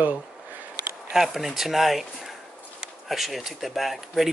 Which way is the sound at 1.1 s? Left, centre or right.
Centre.